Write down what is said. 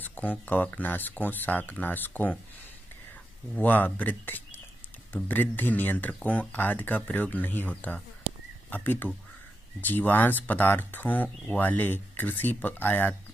कवकनाशकों, शाकनाशकों व वृद्धि नियंत्रकों आदि का प्रयोग नहीं होता, अपितु जीवांश पदार्थों वाले कृषि आयात।